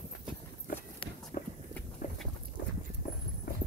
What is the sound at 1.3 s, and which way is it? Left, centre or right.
Walk, left.